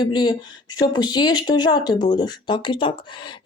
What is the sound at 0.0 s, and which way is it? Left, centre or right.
Speech, centre.